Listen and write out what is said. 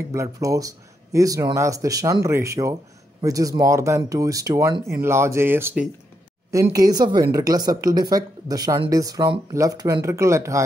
Blood flows is known as the shunt ratio, which is more than 2:1 in large ASD. In case of ventricular septal defect, the shunt is from left ventricle at high